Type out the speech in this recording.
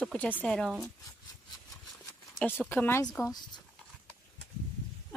Suco de acerola. É o suco que eu mais gosto.